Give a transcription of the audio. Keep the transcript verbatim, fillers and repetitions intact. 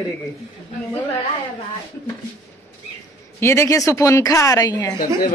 ये देखिए सुपुनखा आ रही हैं।